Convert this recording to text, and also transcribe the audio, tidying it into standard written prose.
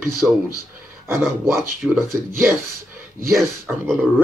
Episodes. And I watched you and I said, yes, yes, I'm going to.